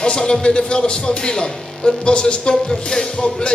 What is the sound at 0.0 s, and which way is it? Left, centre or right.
A man's voice, left.